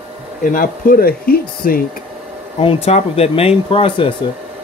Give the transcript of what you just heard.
And I put a heat sink on top of that main processor.